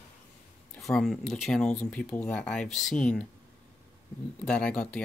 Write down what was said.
From the channels and people that I've seen that I got the